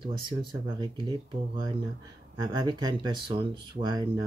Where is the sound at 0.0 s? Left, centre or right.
Right.